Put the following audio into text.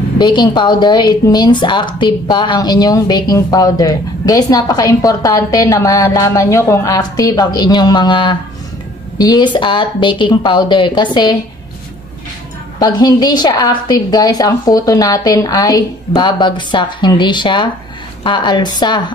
Baking powder, it means active pa ang inyong baking powder. Guys, napaka-importante na malaman nyo kung active ang inyong mga yeast at baking powder. Kasi pag hindi siya active guys, ang puto natin ay babagsak, hindi siya aalsa.